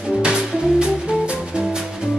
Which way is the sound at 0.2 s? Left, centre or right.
Right.